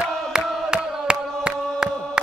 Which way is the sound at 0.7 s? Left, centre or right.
Centre.